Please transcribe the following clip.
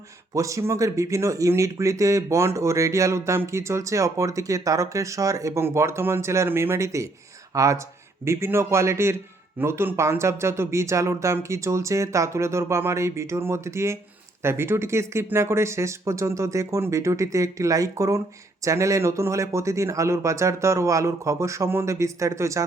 পশ্চিমবঙ্গের বিভিন্ন ইউনিটগুলিতে বন্ড ও রেডি আলুর দাম কী চলছে, অপরদিকে তারকেশ্বর এবং বর্ধমান জেলার মেমারিতে আজ বিভিন্ন কোয়ালিটির নতুন পাঞ্জাবজাত বীজ আলুর দাম কী চলছে তা তুলে ধরবো আমার এই ভিডিওর মধ্যে দিয়ে। তাই ভিডিওটিকে স্কিপ না করে শেষ পর্যন্ত দেখুন, ভিডিওটিতে একটি লাইক করুন। চ্যানেলে নতুন হলে প্রতিদিন আলুর বাজার দর ও আলুর খবর সম্বন্ধে বিস্তারিত জানতে।